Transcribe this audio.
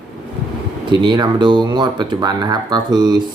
ทีนี้เรามาดูงวดปัจจุบันนะครับก็คือ